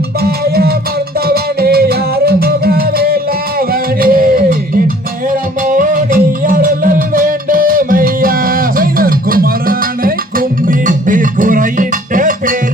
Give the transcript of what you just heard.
மர்ந்தவனே யாரு முகவேலவனே, இந்நேரமோ நீ அருளல் வேண்டும் ஐயா. செய்த குமரனை கும்பிட்டு குறையிட்ட பேர்.